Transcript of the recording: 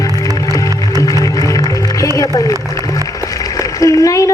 हे घ्या पाणी. नाही.